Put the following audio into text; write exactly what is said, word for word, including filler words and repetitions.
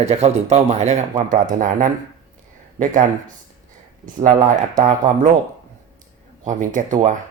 เราจะเข้าถึงเป้าหมายและความปรารถนานั้น ด้วยการ ละลายอัตตาความโลภ ความเห็นแก่ตัว